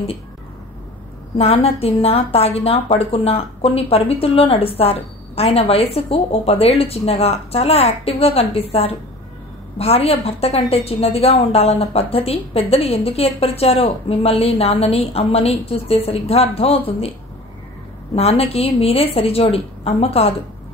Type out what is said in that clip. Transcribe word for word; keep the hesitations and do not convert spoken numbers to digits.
నాన్న తిన్నా తాగినా పడుకున్నా కొన్ని పరిమితుల్లో నడుస్తారు. ఆయన వయసుకు ఓ పదేళ్లు చిన్నగా చాలా యాక్టివ్గా కనిపిస్తారు. భార్య భర్త కంటే చిన్నదిగా ఉండాలన్న పద్ధతి పెద్దలు ఎందుకు ఏర్పరిచారో మిమ్మల్ని నాన్నని అమ్మని చూస్తే సరిగ్గా అర్థమవుతుంది. నాన్నకి మీరే సరిజోడి, అమ్మ కాదు.